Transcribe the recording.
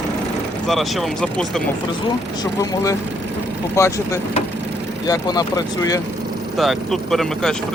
Зараз ще вам запустимо фрезу, щоб ви могли побачити, як вона працює. Так, тут перемикач.